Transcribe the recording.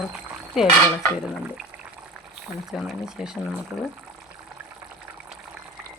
വൃത്തിയായിട്ട് തിളച്ച് വരുന്നുണ്ട്. തിളച്ച് വന്നതിന് ശേഷം നമുക്കത്.